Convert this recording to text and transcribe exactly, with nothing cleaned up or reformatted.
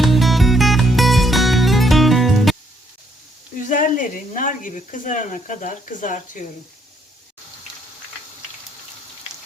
Üzerleri nar gibi kızarana kadar kızartıyorum.